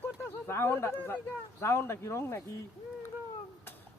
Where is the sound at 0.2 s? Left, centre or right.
Left.